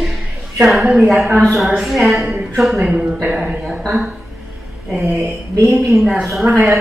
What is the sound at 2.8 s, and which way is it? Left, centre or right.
Speech, centre.